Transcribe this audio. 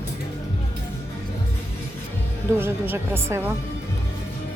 Дуже-дуже красиво.